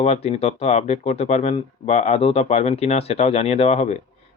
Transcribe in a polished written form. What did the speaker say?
তিনি তথ্য আপডেট করতে পারবেন বা আদৌ তা পারবেন কি না সেটাও জানিয়ে দেওয়া হবে।